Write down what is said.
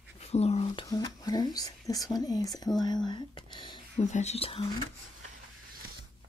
Floral toilet waters. This one is Lilac Vegetal.